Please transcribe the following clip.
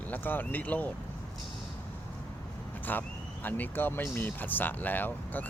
แล้วก็นิโรธ นะครับ อันนี้ก็ไม่มีผัสสะแล้วก็